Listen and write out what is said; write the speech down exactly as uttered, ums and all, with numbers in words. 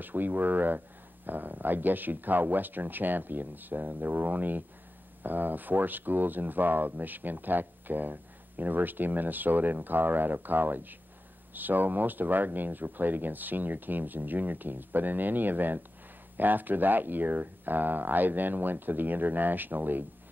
We were, uh, uh, I guess you'd call Western champions. Uh, there were only uh, four schools involved: Michigan Tech, uh, University of Minnesota, and Colorado College. So most of our games were played against senior teams and junior teams. But in any event, after that year, uh, I then went to the International League.